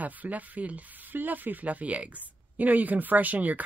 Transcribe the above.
Have fluffy, fluffy, fluffy eggs. You know, you can freshen your